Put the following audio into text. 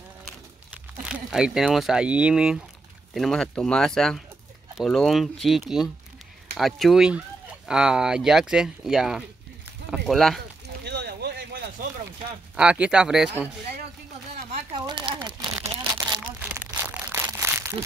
Ahí tenemos a Jimmy, tenemos a Tomasa, Polón, Chiqui, a Chuy, a Jackson y a Colá. Aquí está fresco. Mira, yo aquí encontré la marca,.